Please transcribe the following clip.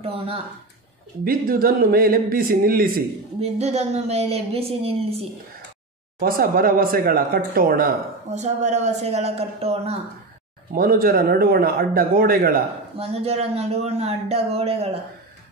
ಬಿದ್ದುದನ್ನು ಮೇಲೆಬ್ಬಿಸಿ ನಿಲ್ಲಿಸಿ. ಬಿದ್ದುದನ್ನು ಮೇಲೆಬ್ಬಿಸಿ ನಿಲ್ಲಿಸಿ. ಹೊಸ ಭರವಸೆಗಳ ಕಟ್ಟೋಣ. ಹೊಸ ಭರವಸೆಗಳ ಕಟ್ಟೋಣ. ಮನುಜರ ನಡುವಣ ಅಡ್ಡಗೋಡೆಗಳ. ಮನುಜರ ನಡುವಣ ಅಡ್ಡಗೋಡೆಗಳ.